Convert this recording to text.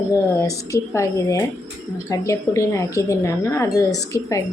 ಅದು ಸ್ಕಿಪ್ ಆಗಿದೆ. ಕಡಲೆ ಪುಡಿನ ಹಾಕಿದ್ದೀನಿ ನಾನು, ಅದು ಸ್ಕಿಪ್ ಆಗಿ.